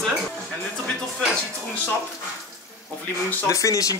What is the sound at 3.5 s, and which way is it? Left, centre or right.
Speech, left.